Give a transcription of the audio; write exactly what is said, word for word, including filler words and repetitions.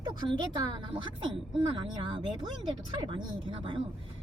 학교 관계자나 뭐 학생뿐만 아니라 외부인들도 차를 많이 대나 봐요.